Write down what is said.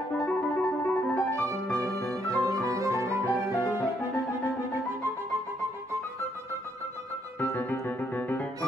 (no speech)